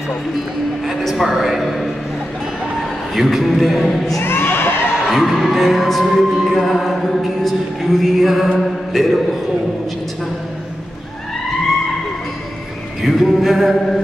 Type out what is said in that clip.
I had this part right. You can dance with the guy who gives you the eye, let him hold you tight. You can dance.